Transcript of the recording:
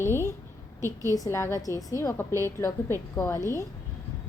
టిక్కీస్ లాగా చేసి ఒక ప్లేట్లోకి పెట్టుకోవాలి.